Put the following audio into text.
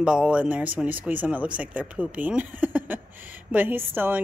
Ball in there, so when you squeeze them, it looks like they're pooping. But he's still in